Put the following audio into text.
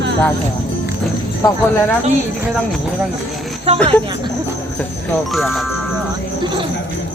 ได้ใช่ไหม สองคนเลยนะพี่ไม่ต้องหนีไม่ต้องหนี ช่องอะไรเนี่ย โซเฟียครับ